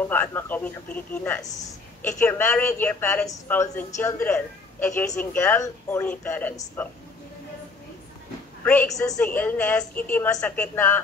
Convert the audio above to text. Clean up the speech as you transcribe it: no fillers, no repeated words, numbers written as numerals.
At makauwi ng Pilipinas. If you're married, your parents, spouse, and children. If you're single, only parents po. Pre-existing illness, ito yung mga sakit na